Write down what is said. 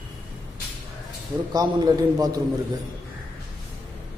ஒரு common latrine bathroom இருக்குது.